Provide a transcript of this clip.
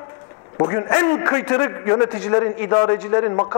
Bugün en kıytırık yöneticilerin, idarecilerin, makam